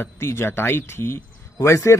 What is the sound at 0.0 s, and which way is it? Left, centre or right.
Speech, left.